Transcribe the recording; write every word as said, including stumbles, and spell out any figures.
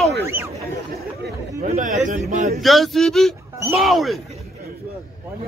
K C B mawe.